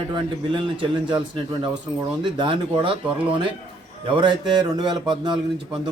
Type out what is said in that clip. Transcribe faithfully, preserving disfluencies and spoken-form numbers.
బిల్లులను చెల్లించాల్సినటువంటి అవసరం కూడా ఉంది. దాన్ని కూడా త్వరలోనే ఎవరైతే రెండు వేల పద్నాలుగు నుంచి పంతొమ్మిది.